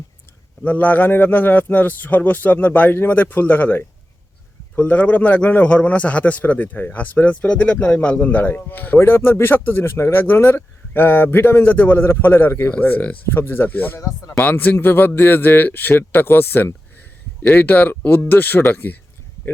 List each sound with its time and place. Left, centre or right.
0.6 s a man's voice: left